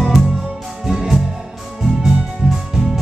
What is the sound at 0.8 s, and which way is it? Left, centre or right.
Music, centre.